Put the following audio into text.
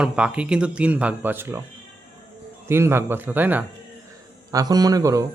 বাকি কিন্তু 3 ভাগ বাঁচলো, 3 ভাগ বাঁচলো, তাই না? এখন মনে করো।